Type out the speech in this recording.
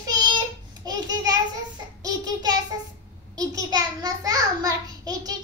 It is summer. It.